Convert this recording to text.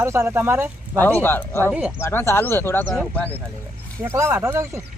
સારું ચાલે તમારે? વાઢી વાઢી વાટવાનું ચાલુ છે, થોડાક ઉભા છે ખાલી હવે. એકલા વાઢો છો શું?